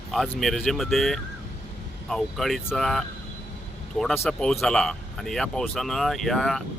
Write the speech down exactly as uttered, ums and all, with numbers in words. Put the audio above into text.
आज मिरजेमध्ये अवकाळीचा थोडासा पाऊस झाला आणि या पावसानं या.